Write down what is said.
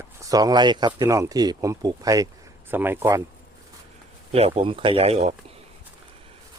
2 ไร่ครับพี่น้องที่ผมปลูกไผ่สมัยก่อน แล้วผมขยายออก